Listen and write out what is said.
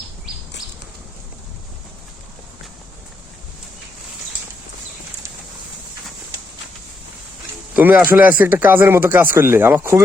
তুমি আসলে আজকে একটা কাজের মতো কাজ করলে, আমার খুবই।